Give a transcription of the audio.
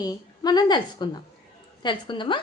మనం తెలుసుకుందామా?